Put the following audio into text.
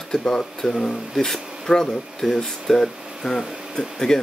About this product is that, again,